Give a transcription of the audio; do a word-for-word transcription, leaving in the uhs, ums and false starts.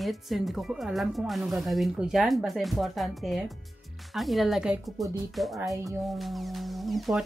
So, hindi ko alam kung anong gagawin ko dyan. Basta importante, ang ilalagay ko po dito ay yung important.